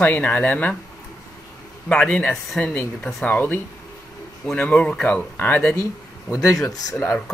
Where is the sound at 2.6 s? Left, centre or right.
Left.